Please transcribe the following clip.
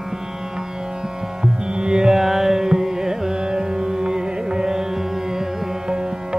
Yeah.